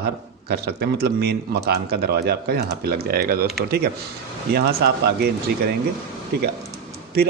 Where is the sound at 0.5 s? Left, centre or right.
Right.